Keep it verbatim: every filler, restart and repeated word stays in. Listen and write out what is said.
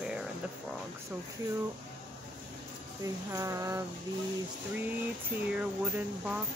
Bear and the frog, so cute. They have these three-tier wooden box.